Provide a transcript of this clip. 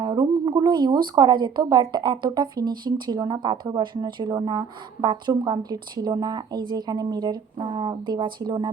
রুমগুলো ইউজ করা যেত, বাট এতটা ফিনিশিং ছিল না, পাথর বসানো ছিল না, বাথরুম কমপ্লিট ছিল না, এই যে এখানে মিরর দেওয়া ছিল না।